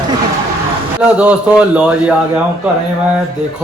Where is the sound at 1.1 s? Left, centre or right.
Centre.